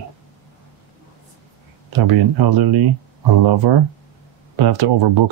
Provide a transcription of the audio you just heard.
That'll be an elderly, a lover, but I have to overbook.